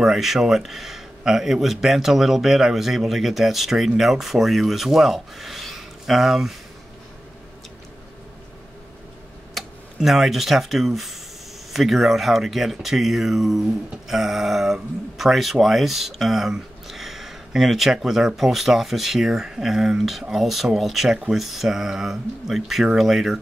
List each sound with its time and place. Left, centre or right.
0.0 s speech: centre
9.6 s tick-tock: centre
9.9 s speech: centre